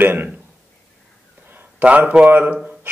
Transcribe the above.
তারপর।